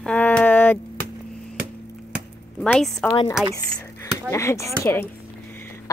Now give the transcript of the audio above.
Mice on ice. No, I'm just kidding.